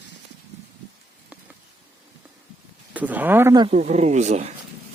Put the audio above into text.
Тут гарна кукуруза.